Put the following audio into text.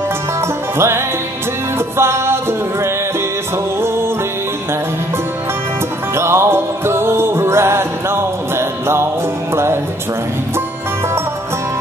Cling to the Father and His holy name. Don't go riding on that long black train.